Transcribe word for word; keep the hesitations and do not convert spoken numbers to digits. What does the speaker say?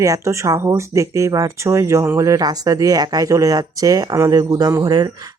এত সাহস, দেখতেই পারছো এই জঙ্গলের রাস্তা দিয়ে একাই চলে যাচ্ছে আমাদের গুদাম ঘরের।